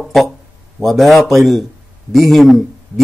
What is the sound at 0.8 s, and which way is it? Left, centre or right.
A man's voice, centre.